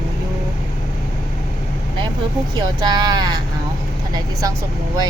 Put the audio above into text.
อยู่ ในอำเภอภูเขียวจ้าเอาท่านใดที่สั่งส้มหมูไว้